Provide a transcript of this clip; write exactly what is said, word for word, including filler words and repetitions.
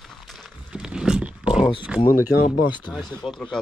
Nossa, o comando aqui é uma bosta, velho. Ah, você pode trocar.